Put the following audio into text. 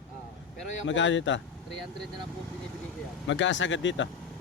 Pero yan po, Magkano dito? 300 na lang po binibigay ko yan. Magkasagad dito?